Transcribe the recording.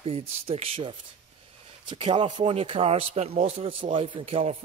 Stick shift. It's a California car, spent most of its life in California.